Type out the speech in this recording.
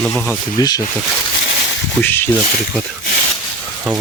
Набагато більше, так кущі, наприклад.